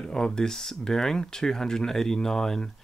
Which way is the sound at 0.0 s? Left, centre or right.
Centre.